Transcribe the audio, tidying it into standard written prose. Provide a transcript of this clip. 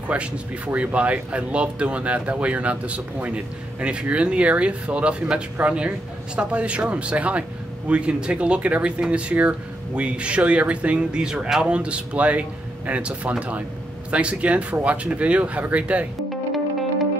Questions before you buy. I love doing that. That way you're not disappointed. And if you're in the area, Philadelphia metropolitan area, stop by the showroom, say hi. We can take a look at everything that's here. We show you everything. These are out on display, and it's a fun time. Thanks again for watching the video. Have a great day.